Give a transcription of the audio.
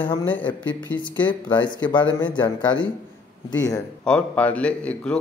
हमने एप्पी फिज के प्राइस के बारे में जानकारी दी है और पार्ले एग्रो।